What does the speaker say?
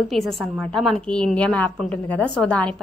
Pieces అనమాట. మనకి India map ఉంటుంది కదా, సో దానిపై.